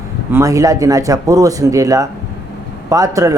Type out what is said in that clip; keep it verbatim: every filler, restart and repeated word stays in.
महिला दिनाच्या पूर्वसंध्येला पात्र.